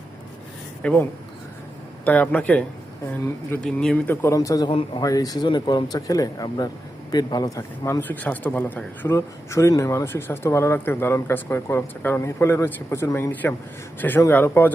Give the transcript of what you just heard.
এবং তাই আপনাকে যদি নিয়মিত করমচা যখন হয় এই সিজনে করমচা খেলে আপনার পেট ভালো থাকে, মানসিক স্বাস্থ্য ভালো থাকে। শুধু শরীর নয়, মানসিক স্বাস্থ্য ভালো রাখতে দারুণ কাজ করে করমচা, কারণ এই ফলে রয়েছে প্রচুর ম্যাগনেসিয়াম, সেই সঙ্গে আরও পাওয়া।